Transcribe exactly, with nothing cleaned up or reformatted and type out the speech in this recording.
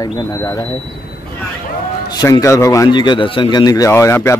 का नज़ारा है शंकर भगवान जी के दर्शन करने के लिए। और यहाँ पे आप।